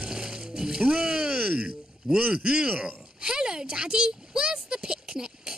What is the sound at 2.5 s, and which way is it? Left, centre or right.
Speech, right.